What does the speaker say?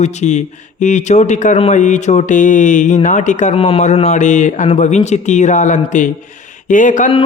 ఈ చోటి కర్మ ఈ చోటే, ఈనాటి కర్మ మరునాడే అనుభవించి తీరాలంతే. ఏ కన్ను.